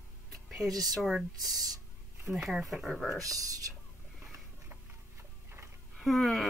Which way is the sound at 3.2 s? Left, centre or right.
Right.